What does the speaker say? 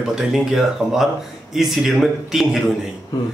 बतैली कि हमार इस सीरियल में 3 हीरोइन है।